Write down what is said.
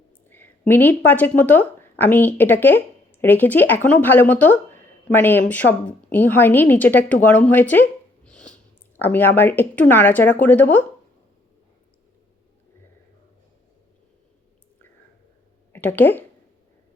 Minute 5 মতো আমি এটাকে রেখেছি। এখনও ভালো মতো মানে সব হয়নি, নিচেটা একটু গরম হয়েছে। আমি আবার একটু নাড়াচাড়া করে দেবো এটাকে।